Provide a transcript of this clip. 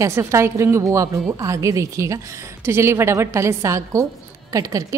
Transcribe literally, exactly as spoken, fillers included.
कैसे फ्राई करेंगे वो आप लोगों आगे देखिएगा। तो चलिए फटाफट पहले साग को कट करके।